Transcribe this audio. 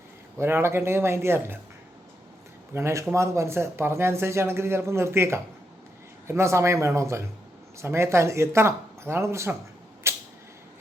ഒരാളൊക്കെ ഉണ്ടെങ്കിൽ മൈൻഡ് ചെയ്യാറില്ല. ഗണേഷ് കുമാർ പറഞ്ഞ അനുസരിച്ചാണെങ്കിൽ ചിലപ്പോൾ നിർത്തിയേക്കാം. എന്നാൽ സമയം വേണോ താനും, സമയത്ത് എത്തണം, അതാണ് പ്രശ്നം.